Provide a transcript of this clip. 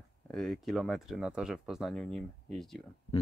kilometry na torze w Poznaniu nim jeździłem.